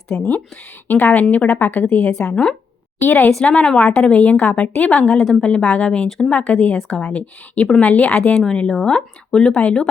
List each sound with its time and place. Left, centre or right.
0.1 s speech: centre
0.9 s a woman's voice: left
3.0 s a woman's voice: left
3.4 s a woman's voice: left
6.1 s speech: centre
6.3 s a woman's voice: left
8.4 s a woman's voice: centre